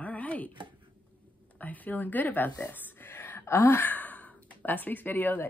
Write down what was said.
All right, I'm feeling good about this. Last week's video that